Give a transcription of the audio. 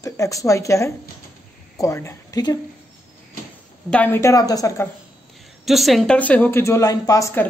तो XY क्या है, कॉर्ड है, ठीक है। Diameter of the circle, जो सेंटर से होके जो लाइन पास कर